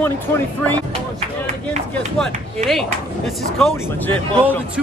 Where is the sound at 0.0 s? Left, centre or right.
Centre.